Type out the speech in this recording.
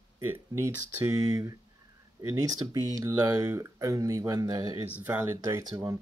It needs to be low only when there is valid data on